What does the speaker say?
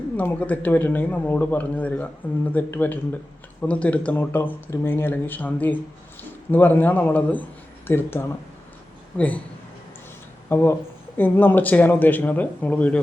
നമുക്ക് തെറ്റ് പറ്റിയിട്ടുണ്ടെങ്കിൽ നമ്മളോട് പറഞ്ഞു തരിക, ഇന്ന് തെറ്റ് പറ്റിയിട്ടുണ്ട്, ഒന്ന് തിരുത്തണം കേട്ടോ തിരുമേനി അല്ലെങ്കിൽ ശാന്തി എന്ന് പറഞ്ഞാൽ നമ്മളത് തിരുത്താണ്. ഓക്കെ, അപ്പോൾ ഇത് നമ്മൾ ചെയ്യാൻ ഉദ്ദേശിക്കുന്നത് നമ്മൾ വീഡിയോ.